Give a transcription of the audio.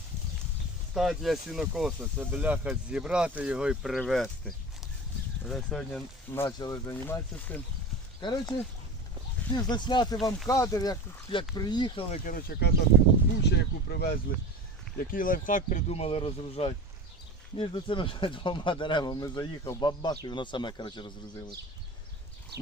Стадія сінокоса, це, бляха, зібрати його і привезти. Вже сьогодні почали займатися цим. Коротше, хотів засняти вам кадр, як приїхали, коротше, яка там куча, яку привезли, який лайфхак придумали розгружати. Між цими двома деревами заїхав, бабах, і воно саме, коротше, розгрузилось.